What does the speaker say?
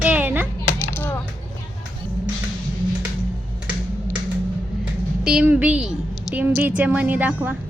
ए ना? हो. टीम बी, टीम बी चे मनी दाखवा.